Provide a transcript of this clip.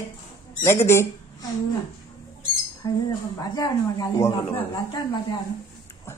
ಮೆಗದಿ.